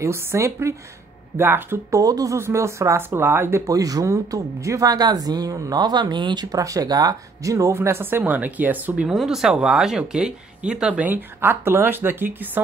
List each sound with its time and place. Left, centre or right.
0.0 s a woman's voice: right
1.9 s speech: right
2.3 s a woman's voice: right
3.6 s speech: right
7.5 s a woman's voice: right
8.2 s speech: right
9.1 s speech: centre
11.1 s speech: right